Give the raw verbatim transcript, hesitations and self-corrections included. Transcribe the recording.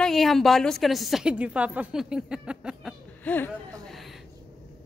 Ihambalos ka na sa side ni Papa mo.